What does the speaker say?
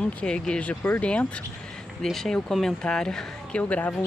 Que é a igreja por dentro, deixa aí o comentário que eu gravo um.